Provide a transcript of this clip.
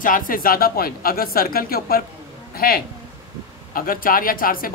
चार से ज्यादा पॉइंट अगर सर्कल के ऊपर है, अगर चार या चार से।